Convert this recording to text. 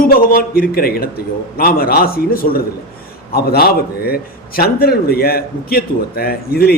பகவான் இருக்கிற இடத்தையோ நாம ராசின்னு சொல்றதில்லை. அதாவது சந்திரனுடைய முக்கியத்துவத்தை இதில்.